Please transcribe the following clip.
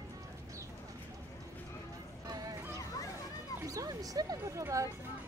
Güzelmiş değil mi buralar?